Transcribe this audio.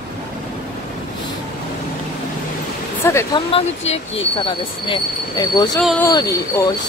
さて、丹波口駅からですね、五条通りを